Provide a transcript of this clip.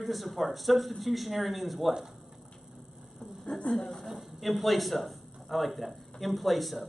This apart. Substitutionary means what? In place of. I like that. In place of.